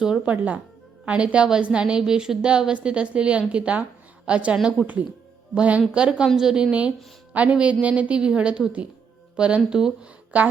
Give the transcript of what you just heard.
जोर पडला आणि त्या वजनाने बेशुद्ध अवस्थेत असलेली अंकिता अचानक उठली. भयंकर कमजोरीने आणि वेदनेने ती विहळत होती, परंतु काही.